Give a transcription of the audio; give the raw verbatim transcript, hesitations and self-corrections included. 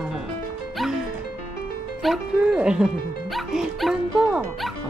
애플, 망고.